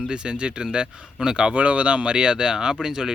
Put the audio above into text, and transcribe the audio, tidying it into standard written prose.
வந்து செஞ்சிட்டு இருந்த, உனக்கு அவ்வளவுதான் மரியாதை அப்படின்னு சொல்லி.